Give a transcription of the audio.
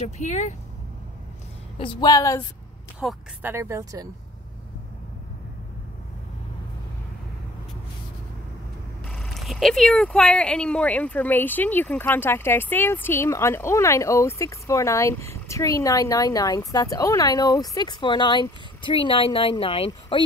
Up here, as well as hooks that are built in. If you require any more information, you can contact our sales team on 090 649 3999. So that's 090 649 3999, or you